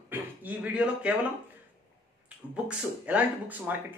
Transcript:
ఈ వీడియోలో కేవలం బుక్స్, ఎలాంటి బుక్స్ మార్కెట్లో